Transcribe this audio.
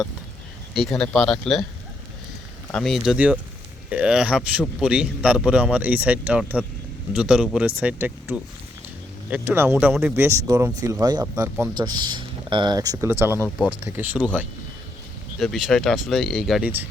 এইখানে পা রাখলে, আমি যদিও হাফ শুপ পরি, তারপরে আমার এই সাইডটা অর্থাৎ জুতার উপরের সাইডটা একটু একটু না মোটামুটি বেশ গরম ফিল হয় আপনার 50-100 কিলো চালানোর পর থেকে শুরু হয়। যে বিষয়টা আসলে এই গাড়ির।